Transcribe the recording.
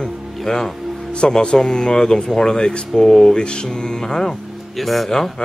Ja. Samme som de som har denne Expo Vision her, ja. Yes. Ja.